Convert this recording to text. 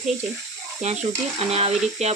થઈ જાય ત્યાં સુધી. અને આવી રીતે.